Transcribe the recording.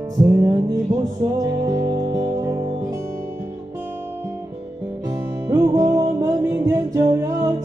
虽然你不说，如果我们明天就要。